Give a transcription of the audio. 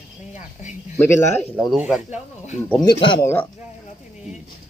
ไม่อยากเอ่ย ไม่เป็นไร เรารู้กัน แล้วหนู ผมนึกภาพออกแล้ว ใช่แล้วทีนี้